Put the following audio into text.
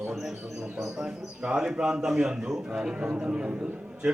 ఖాళీ ప్రాంతం యందు.